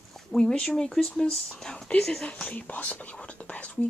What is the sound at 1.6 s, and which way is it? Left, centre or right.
Whispering, centre.